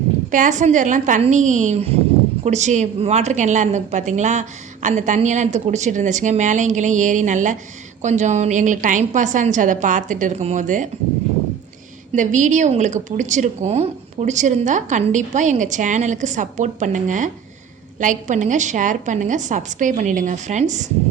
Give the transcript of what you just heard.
பேசஞ்சர்லாம் தண்ணி குடிச்சி வாட்டர் கேன்லாம் இருந்தது பார்த்தீங்களா, அந்த தண்ணியெல்லாம் எடுத்து குடிச்சிட்டு இருந்துச்சுங்க. மேலேயும் கீழேயும் ஏறி நல்லா கொஞ்சம் எங்களுக்கு டைம் பாஸாக இருந்துச்சு அதை பார்த்துட்டு இருக்கும்போது. இந்த வீடியோ உங்களுக்கு பிடிச்சிருக்கும். பிடிச்சிருந்தா கண்டிப்பாக எங்கள் சேனலுக்கு சப்போர்ட் பண்ணுங்கள், லைக் பண்ணுங்கள், ஷேர் பண்ணுங்கள், சப்ஸ்கிரைப் பண்ணிவிடுங்க ஃப்ரெண்ட்ஸ்.